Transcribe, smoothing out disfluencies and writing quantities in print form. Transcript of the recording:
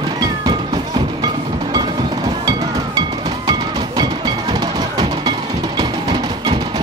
(no speech)